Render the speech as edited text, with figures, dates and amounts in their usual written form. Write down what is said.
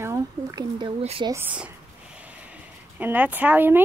Looking delicious. And that's how you make.